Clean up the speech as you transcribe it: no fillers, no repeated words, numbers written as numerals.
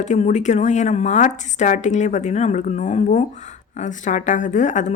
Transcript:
எல்லாத்தையும் முடிக்கணும். ஏன்னா மார்ச் ஸ்டார்டிங்லேயே பார்த்திங்கன்னா நம்மளுக்கு நோம்பும் ஸ்டார்ட் ஆகுது. அது.